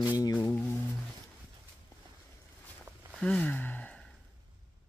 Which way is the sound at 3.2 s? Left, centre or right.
Centre.